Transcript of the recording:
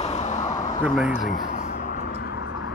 Amazing.